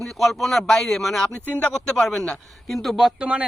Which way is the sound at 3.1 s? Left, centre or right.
Right.